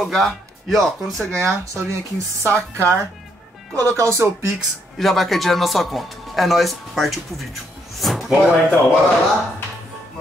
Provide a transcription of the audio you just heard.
Jogar. E ó, quando você ganhar, só vem aqui em sacar, colocar o seu Pix e já vai cair direto na sua conta. É nóis, partiu pro vídeo. Vamos lá então, bora lá.